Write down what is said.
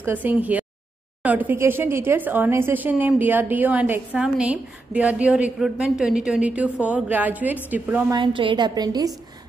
Discussing here. Notification details, organization name DRDO and exam name DRDO Recruitment 2022 for graduates, diploma and trade apprentice.